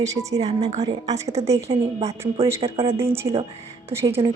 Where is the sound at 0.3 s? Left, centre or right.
Right.